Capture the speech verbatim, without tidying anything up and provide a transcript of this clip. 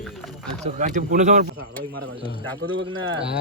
ते पुन्हा समोर दाखवतो बघ ना.